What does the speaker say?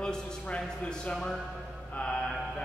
Closest friends this summer.